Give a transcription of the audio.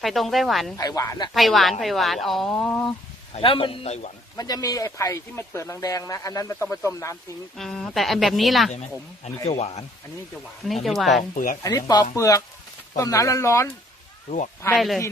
ไผ่ตรงไต้หวัน ไผ่หวานอ่ะ ไผ่หวานไผ่หวานอ๋อ ไผ่ แล้วมัน ตรงไต้หวัน มันจะมีไอ้ไผ่ที่มันเปลือกแดงๆนะ อันนั้นมันต้องไปต้มน้ำทิ้ง อืมแต่อันแบบนี้ล่ะ ใช่ไหม ผม อันนี้จะหวาน อันนี้จะหวาน อันนี้จะหวาน ปอกเปลือก อันนี้ปอกเปลือกต้มน้ำร้อน ลวก ๆผ่าน ได้เลย ที